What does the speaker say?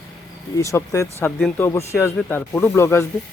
এই সপ্তাহে 7 দিন তো অবশ্যই আসবে, তারপরও ব্লগ আসবে।